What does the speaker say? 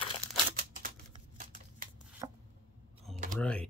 All right.